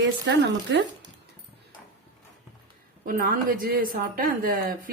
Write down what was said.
டேஸ்ட்டாக நமக்கு ஒரு நான்வெஜ் சாப்பிட்டா அந்த.